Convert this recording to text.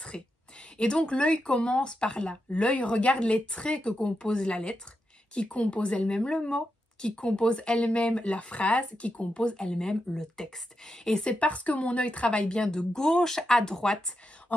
traits. Et donc l'œil commence par là. L'œil regarde les traits que compose la lettre, qui compose elle-même le mot, qui compose elle-même la phrase, qui compose elle-même le texte. Et c'est parce que mon œil travaille bien de gauche à droite,